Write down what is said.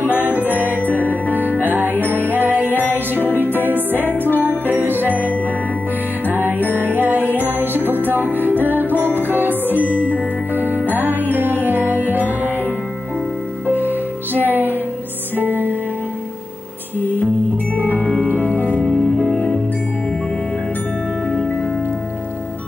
Ma tête. Aïe, aïe, aïe, aïe, j'ai beau lutter, c'est toi que j'aime. Aïe, aïe, aïe, aïe, j'ai pourtant de beaux principes. Aïe, aïe, aïe, aïe, j'aime ce type.